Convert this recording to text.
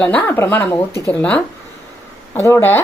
அப்புறமா நம்ம ஊற்றிக்கிடலாம். அதோட.